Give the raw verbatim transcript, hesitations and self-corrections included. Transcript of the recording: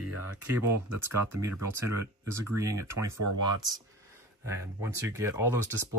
The uh, cable that's got the meter built into it is agreeing at twenty-four watts. And once you get all those displays